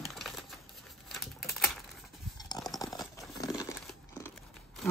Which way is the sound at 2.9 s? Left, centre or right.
Centre.